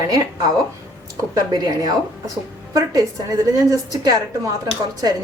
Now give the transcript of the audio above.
ആവും, കുക്കർ ബിരിയാണി ആവും. സൂപ്പർ ടേസ്റ്റാണ്. ഇതിൽ ഞാൻ ജസ്റ്റ് ക്യാരറ്റ് മാത്രം കുറച്ച്.